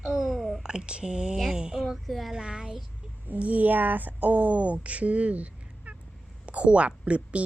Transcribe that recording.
Old. โอเค Years old คืออะไร Years old คือ ขวบหรือปี